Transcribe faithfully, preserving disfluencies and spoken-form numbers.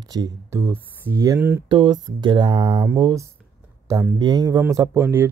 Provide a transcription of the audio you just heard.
doscientos gramos. También vamos a poner.